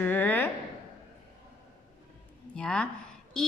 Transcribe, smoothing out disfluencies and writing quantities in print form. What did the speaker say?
Ya.